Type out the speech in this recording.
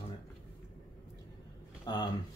On it.